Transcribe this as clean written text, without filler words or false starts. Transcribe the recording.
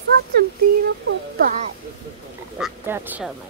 Such a beautiful butt. Wait, don't show my.